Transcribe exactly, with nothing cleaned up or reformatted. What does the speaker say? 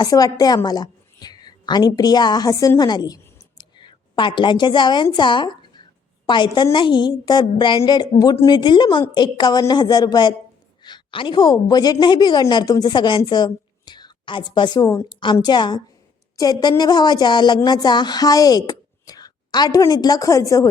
असं वाटतंय आम्हाला. आणि प्रिया हसून म्हणाली, पाटलांच्या जावयांचा पायतन नाही तर ब्रँडेड बूट मिळतील ना मग एक्कावन्न हजार रुपयात. आणि हो, बजेट नाही बिघडणार तुमचं सगळ्यांचं. आजपासून आमच्या चैतन्य भावाच्या लग्नाचा हा एक आठवणीतला खर्च होईल.